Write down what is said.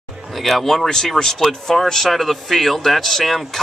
They got one receiver split far side of the field. That's Sam.